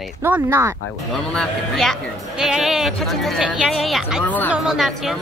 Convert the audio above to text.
No, I'm not. I will. Normal napkin, right? Yeah. Here. Yeah. Touch it, touch it. Yeah. It's a normal napkin. Normal napkin.